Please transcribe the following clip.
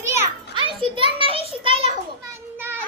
स्त्रिया आणि शूद्रांनाही शिकायला हवं.